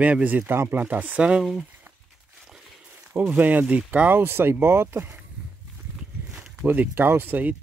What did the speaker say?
Venha visitar uma plantação, ou venha de calça e bota, ou de calça e